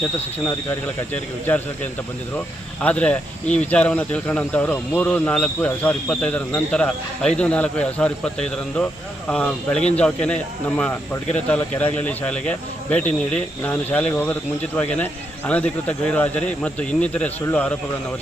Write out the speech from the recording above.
ಕ್ಷೇತ್ರ ಶಿಕ್ಷಣಾಧಿಕಾರಿಗಳ ಕಚೇರಿಗೆ ವಿಚಾರಿಸೋಕೆ ಅಂತ ಬಂದಿದ್ದರು. ಆದರೆ ಈ ವಿಚಾರವನ್ನು ತಿಳ್ಕೊಂಡಂಥವರು 3/4/2025ರ ನಂತರ 5/4/2025ರಂದು ಬೆಳಗಿನ ಜಾವಕ್ಕೇ ನಮ್ಮ ಕೊರಟಗೆರೆ ತಾಲೂಕು ಕೆರಾಗ್ಲಹಳ್ಳಿ ಶಾಲೆಗೆ ಭೇಟಿ ನೀಡಿ, ನಾನು ಶಾಲೆಗೆ ಹೋಗೋದಕ್ಕೆ ಮುಂಚಿತವಾಗಿಯೇ ಅನಧಿಕೃತ ಗೈರು ಹಾಜರಿ ಮತ್ತು ಇನ್ನಿತರೆ ಸುಳ್ಳು ಆರೋಪಗಳನ್ನು.